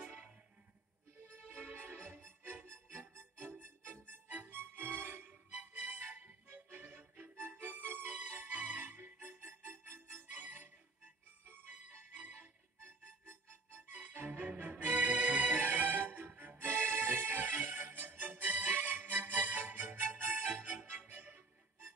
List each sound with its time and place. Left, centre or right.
1.5 s music: right
10.3 s music: right
12.2 s music: right
13.9 s music: right